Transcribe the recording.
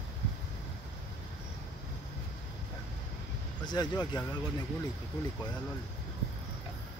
Basi ajua kiangako ni kuliko ya loli.